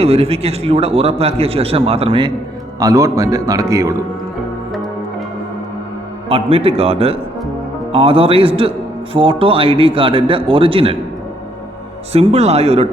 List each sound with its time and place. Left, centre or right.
0.0 s a man's voice: right
6.2 s a man's voice: right
12.1 s a man's voice: right